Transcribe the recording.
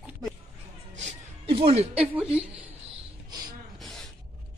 Il faut lire. Il faut lire.